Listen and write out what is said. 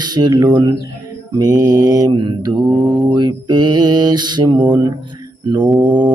লুন, মিম দুই পেশ মুন, নুন।